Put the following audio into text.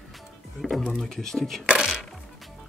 Evet, buradan da kestik.